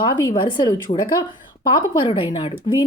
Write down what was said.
వావి వరుసలు చూడక పాపపరుడైనాడు.